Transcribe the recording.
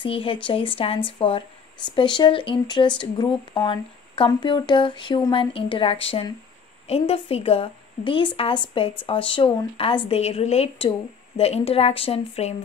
SIGCHI stands for Special Interest Group on Computer Human Interaction. In the figure, these aspects are shown as they relate to the interaction framework.